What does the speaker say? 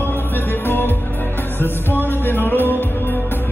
Fete foc, să-ți poarte noroc.